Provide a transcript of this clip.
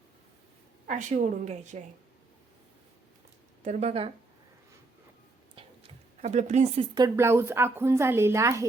अशी ओढून घ्यायची आहे. तर बघा, आपलं princess cut blouse आखून झालेलं आहे.